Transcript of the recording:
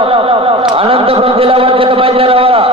అనంతపురం జిల్లా వారి చేత బయలుదేరావాలా.